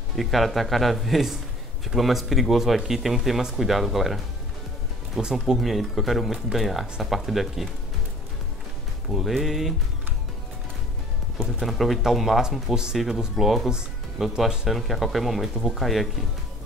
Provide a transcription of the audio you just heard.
E, cara, tá cada vez ficando mais perigoso aqui. Tem que ter mais cuidado, galera. Torçam por mim aí, porque eu quero muito ganhar essa partida aqui. Pulei. Tô tentando aproveitar o máximo possível dos blocos. Eu tô achando que a qualquer momento eu vou cair aqui.